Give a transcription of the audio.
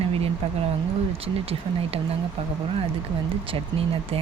வீடியோன்னு பார்க்கலாம் வாங்க. ஒரு சின்ன டிஃபன் ஐட்டம் தாங்க பார்க்க போகிறோம். அதுக்கு வந்து சட்னி நான்.